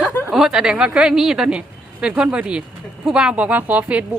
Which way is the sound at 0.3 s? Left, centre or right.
Centre.